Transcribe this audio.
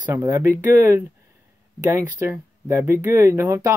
Summer. That'd be good, gangster. That'd be good. You know what I'm talking.